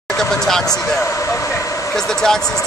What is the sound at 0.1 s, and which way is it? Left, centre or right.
Speech, centre.